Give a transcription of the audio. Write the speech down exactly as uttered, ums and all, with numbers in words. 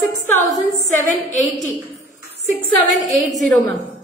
Six thousand seven eighty, six seven eight zero ma'am.